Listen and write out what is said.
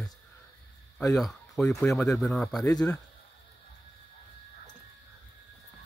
Aí, ó, põe a madeira beirando na parede, né?